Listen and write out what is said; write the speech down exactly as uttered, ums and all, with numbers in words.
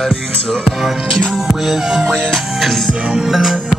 To argue with, with, 'cause I'm not.